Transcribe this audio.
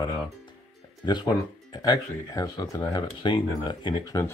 But this one actually has something I haven't seen in an inexpensive.